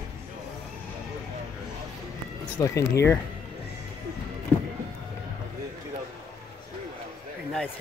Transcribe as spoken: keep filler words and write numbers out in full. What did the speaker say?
Let's look in here. Very nice.